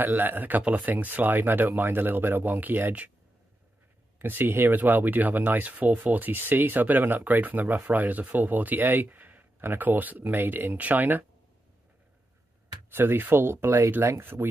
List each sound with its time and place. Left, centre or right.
0.0 s speech: right
4.2 s speech: right
10.8 s speech: right
12.9 s speech: right